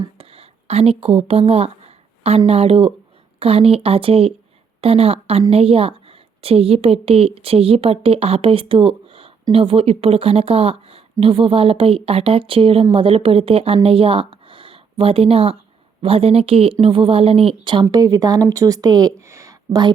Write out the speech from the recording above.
అని కోపంగా అన్నాడు. కానీ అజయ్ తన అన్నయ్య చెయ్యి పట్టి ఆపేస్తూ, నువ్వు ఇప్పుడు కనుక నువ్వు వాళ్ళపై అటాక్ చేయడం మొదలు పెడితే అన్నయ్య, వదినకి నువ్వు వాళ్ళని చంపే విధానం చూస్తే.